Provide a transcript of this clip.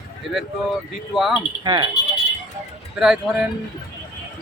এবার তো দ্বিতীয় আম। হ্যাঁ। প্রায় ধরেন।